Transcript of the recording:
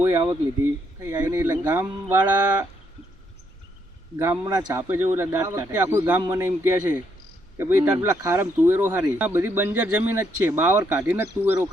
કોઈ આવક લીધી કઈ આવી નહીં. એટલે ગામવાળા ગામના ચાપે જવું એટલે દાંત કાઢે. આખું ગામ મને એમ કહે છે કે ભાઈ, તાર પેલા ખારામ તુવેરો હારી. આ બધી બંજર જમીન જ છે, બાવર કાઢીને જ તુવેરો.